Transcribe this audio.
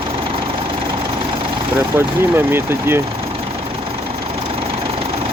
Приподнімемо і тоді.